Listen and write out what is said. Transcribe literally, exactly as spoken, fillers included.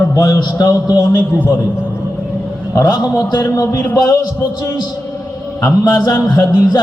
বয়সটাও তো অনেক উপরে। রহমতের নবীর বয়স পঁচিশ, আম্মাজান খাদিজা।